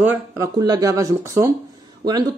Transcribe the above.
راه كل كراج مقسوم وعنده.